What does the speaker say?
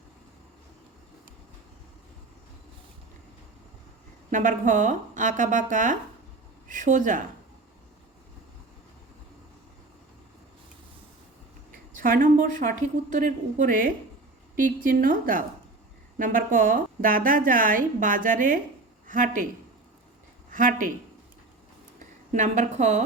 Number ঘ, আঁকা বাঁকা সোজা। 6 নম্বর, সঠিক উত্তরের উপরে টিক চিহ্ন দাও। নাম্বার ক, দাদা যায় বাজারে হাটে হাটে। নাম্বার খ।